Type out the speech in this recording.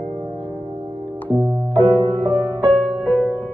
(no speech)